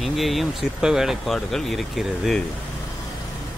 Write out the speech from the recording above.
இங்கேயும் சிற்ப வேலைப்பாடுகள் இருக்கிறது.